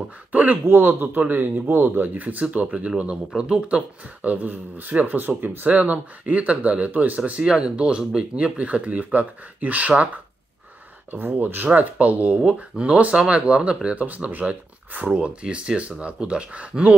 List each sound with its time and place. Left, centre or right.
0.3 s speech: right
2.2 s speech: right
11.1 s speech: right